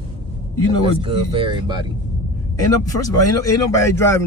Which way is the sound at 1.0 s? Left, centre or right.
Centre.